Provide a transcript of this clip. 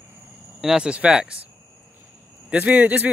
And that's just facts. This video.